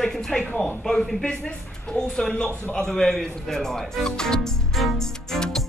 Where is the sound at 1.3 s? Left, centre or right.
Centre.